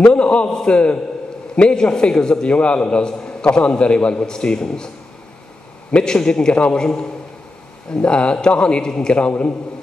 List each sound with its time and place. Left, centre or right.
0.0 s a man's voice: left
5.9 s a man's voice: centre